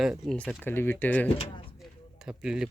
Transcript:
सकाळी विट थापलेली.